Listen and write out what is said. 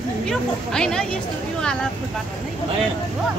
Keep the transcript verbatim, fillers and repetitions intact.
यो होइन, यस्तो यो वाला फुलपात होइन।